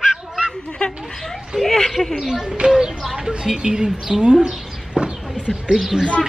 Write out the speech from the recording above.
Yay. Is he eating food? It's a big one.